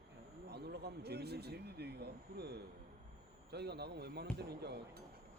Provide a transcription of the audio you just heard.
안 올라가면 재밌는지. 훨씬 재밌는데 여기가. 그래. 자기가 나가면 웬만한 데는 이제.